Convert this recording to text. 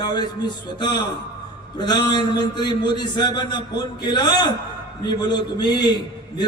त्यावेळेस मी स्वतः प्रधानमंत्री मोदी साहेबांना फोन केला. मी बोलो, तुम्ही.